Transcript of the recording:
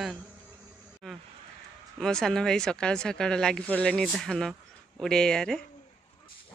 ମୋ ସାନ ଭାଇ ସକାଳୁ ସକାଳୁ ଲାଗି ପଡ଼ିଲେଣି ଧାନ ଉଡ଼େଇବାରେ।